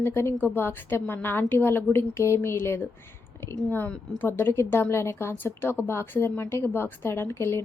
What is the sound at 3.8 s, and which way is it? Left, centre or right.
A woman's voice, left.